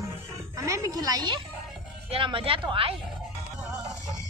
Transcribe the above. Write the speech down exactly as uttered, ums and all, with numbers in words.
हमें भी खिलाइए, जरा मजा तो आए।